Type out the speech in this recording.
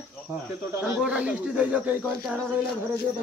ତାଙ୍କୁ ଗୋଟେ ଲିଷ୍ଟ ଦେଇଦିଅ, କେହି କହିଲେ ତାର ରହିଲା ଘରେ ଦିଅ।